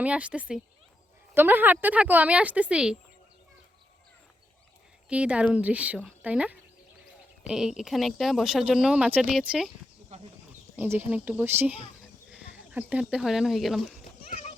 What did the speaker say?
আমি আসতেছি, তোমরা হাঁটতে থাকো, আমি আসতেছি। কি দারুণ দৃশ্য, তাই না? এখানে একটা বসার জন্য মাচা দিয়েছে, এই যেখানে একটু বসি। হাঁটতে হাঁটতে হয়রান হয়ে গেলাম।